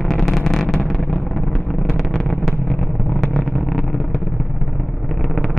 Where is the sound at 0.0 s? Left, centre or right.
Centre.